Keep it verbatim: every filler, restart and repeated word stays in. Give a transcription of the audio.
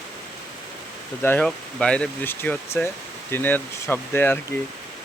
তো যাই হোক, বাইরে বৃষ্টি হচ্ছে, টিনের শব্দে আর কি।